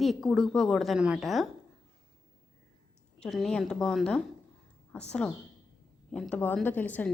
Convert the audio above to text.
ఎక్కువ ఉడికిపోకూడదు అనమాట. చూడండి ఎంత బాగుందో, అసలు ఎంత బాగుందో తెలుసండి.